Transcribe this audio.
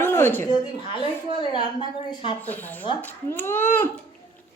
হয়েছে। যদি ভালো হয়েছে বলে রান্না করে স্বাদ তো খায় বল। হুম।